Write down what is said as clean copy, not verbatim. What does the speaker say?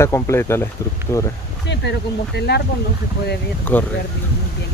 Está completa la estructura. Sí, pero como está el árbol no se puede ver. Correcto. Muy bien.